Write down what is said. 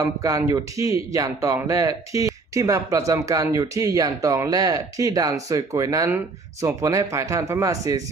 การอยู่ที่ยานตองและที่ด่านสวยก๋วยนั้น ส่งผลให้ฝ่ายทหารพม่าเสีย